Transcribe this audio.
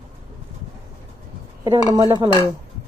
এটা মধ্যে ময়লা ফেলাইও।